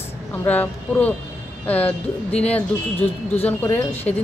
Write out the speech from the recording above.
আমরা পুরো দিনে দুজন করে সেদিন।